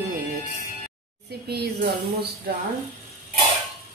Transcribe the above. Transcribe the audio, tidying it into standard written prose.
Minutes. Recipe is almost done.